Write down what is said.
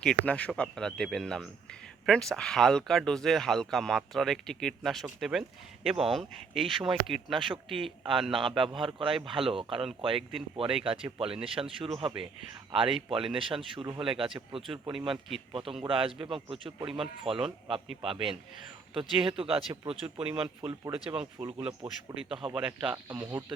কীটনাশক আপনারা দেবেন না। ফ্রেন্ডস, হালকা ডোজের হালকা মাত্রার একটি কীটনাশক দেবেন এবং এই সময় কীটনাশকটি না ব্যবহার করাই ভালো, কারণ কয়েকদিন পরেই গাছে পলিনেশন শুরু হবে। আর এই পলিনেশন শুরু হলে গাছে প্রচুর পরিমাণ কীটপতঙ্গরা আসবে এবং প্রচুর পরিমাণ ফলন আপনি পাবেন। তো যেহেতু গাছে প্রচুর পরিমাণ ফুল পড়েছে এবং ফুলগুলো প্রস্ফুটিত হবার একটা মুহূর্ত।